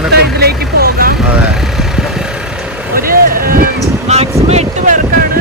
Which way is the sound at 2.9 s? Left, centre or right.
Right.